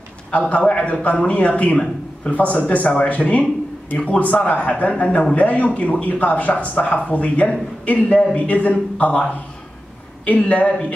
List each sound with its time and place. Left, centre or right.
0.3 s a man's voice: left